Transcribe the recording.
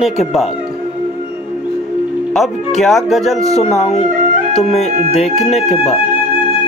के बाद। अब क्या गजल सुनाऊं तुम्हें देखने के बाद।